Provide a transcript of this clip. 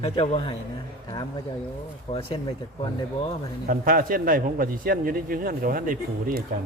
เขาเจ้าบ่ให้นะ ถามเขาเจ้าอยู่ ขอเซ็นไว้จักก่อนได้บ่ ว่าซั่นนี่ คันพระเซ็นได้ผมก็สิเซ็นอยู่ในอยู่เฮือนก็บ่ทันได้ปูเด้อาจารย์